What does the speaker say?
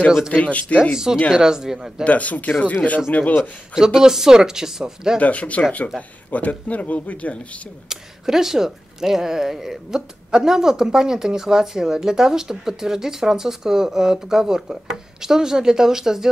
Бы 3-4 да? Сутки дня. Раздвинуть, да? Да, сутки раздвинуть, чтобы у меня было... Чтобы было 40 часов, да? Да, чтобы 40 часов. Да. Вот это, наверное, был бы идеальный фестиваль. Хорошо. Вот одного компонента не хватило для того, чтобы подтвердить французскую поговорку. Что нужно для того, чтобы сделать